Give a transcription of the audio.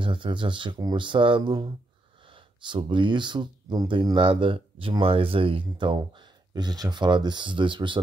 Já tinha conversado sobre isso, não tem nada demais aí. Então, eu já tinha falado desses dois personagens.